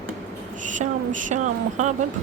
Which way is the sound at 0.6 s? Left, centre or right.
Right.